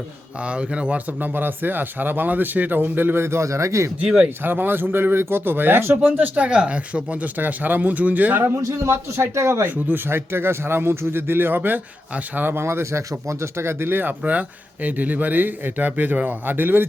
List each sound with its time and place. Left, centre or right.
0.4 s speech: right
1.2 s speech: right
4.4 s speech: right
6.1 s speech: right
6.5 s speech: right
8.7 s speech: right
9.6 s speech: right
10.1 s speech: right
12.5 s speech: right